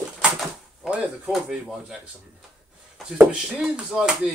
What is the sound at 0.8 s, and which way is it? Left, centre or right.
Speech, centre.